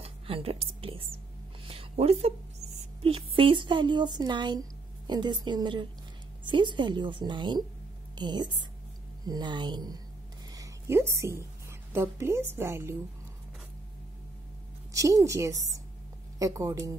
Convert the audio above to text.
Hundreds place. What is the face value of 9 in this numeral? Face value of 9 is 9. You see, the place value changes according